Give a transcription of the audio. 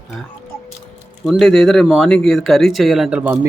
ఉండి ఏదో రేపు మార్నింగ్ ఏది కర్రీ చేయాలంటారు మమ్మీ.